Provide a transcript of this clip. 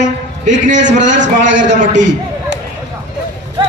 Vignesh brothers Palakarthampatti.